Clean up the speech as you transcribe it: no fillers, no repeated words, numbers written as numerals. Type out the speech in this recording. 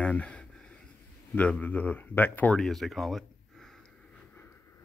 And the back 40, as they call it.